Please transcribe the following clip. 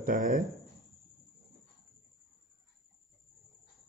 है।